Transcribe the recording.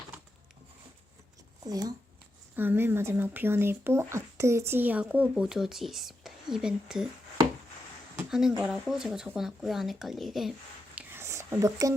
있고요. 그다음에 마지막 B1A4 아트지하고 모조지 있습니다. 이벤트 하는 거라고 제가 적어놨고요. 안 헷갈리게. 몇 개인지.